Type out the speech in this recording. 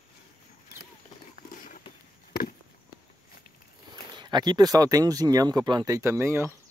Aqui, pessoal, tem uns inhame que eu plantei também, ó.